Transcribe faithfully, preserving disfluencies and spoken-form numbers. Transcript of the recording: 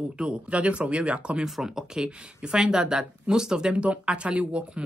Though, judging from where we are coming from, okay, you find out that most of them don't actually work.